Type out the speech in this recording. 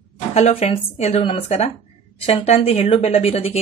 Hello friends, ಎಲ್ರಿಗೂ ನಮಸ್ಕಾರ. ಸಂಕ್ರಾಂತಿ ಎಳ್ಳು ಬೆಲ್ಲ ಬೀರೋದಕ್ಕೆ.